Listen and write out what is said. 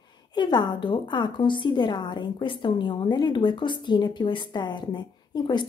E vado a considerare in questa unione le due costine più esterne, in questo